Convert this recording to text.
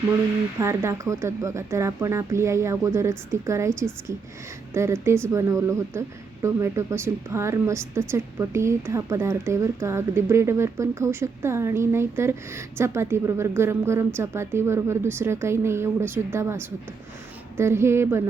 म्हणून फार दाखवतात बघा. तर आपण आपली आई अगोदरच ती करायचीच की, तर तेच बनवलं होतं. टोमॅटोपासून फार मस्त चटपटीत हा पदार्थ आहे बरं का. अगदी ब्रेडवर पण खाऊ शकता आणि नाहीतर चपातीबरोबर, गरम गरम चपातीबरोबर दुसरं काही नाही, एवढंसुद्धा बास होतं. तर हे.